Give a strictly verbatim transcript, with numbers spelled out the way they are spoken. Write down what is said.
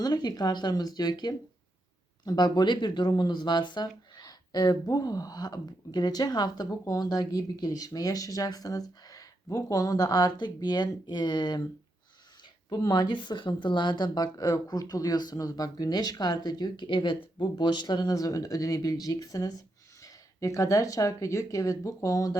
Sonraki kartlarımız diyor ki bak böyle bir durumunuz varsa e, bu gelecek hafta bu konuda gibi gelişme yaşayacaksınız. Bu konuda artık bir e, bu maddi sıkıntılardan bak e, kurtuluyorsunuz. Bak güneş kartı diyor ki evet bu borçlarınızı ödenebileceksiniz. Ve kader çarkı diyor ki evet bu konuda.